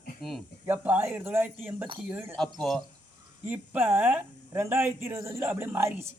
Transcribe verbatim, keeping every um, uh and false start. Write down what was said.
ம். எப்ப ஆயிரத்தி தொள்ளாயிரத்தி எண்பத்தி ஏழு. அப்போ இப்ப ரெண்டாயிரத்தி இருபத்தஞ்சுல அப்படியே மாறிடுச்சு.